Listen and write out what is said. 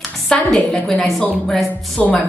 Sunday, like when I saw my